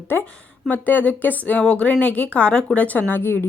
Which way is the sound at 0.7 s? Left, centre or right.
Left.